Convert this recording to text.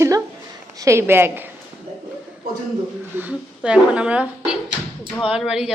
সেই ব্যাগ। পছন্দ। তো এখন আমরা ঘর বাড়ি।